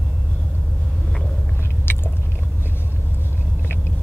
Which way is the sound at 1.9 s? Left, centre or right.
Left.